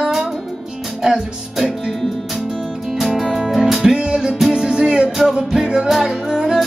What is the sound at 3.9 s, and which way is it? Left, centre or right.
Music, centre.